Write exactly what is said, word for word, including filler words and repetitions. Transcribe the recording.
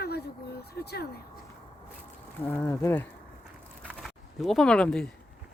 가지고 설치하네요. 아, 그래. 이거 오빠 말 가면 되지.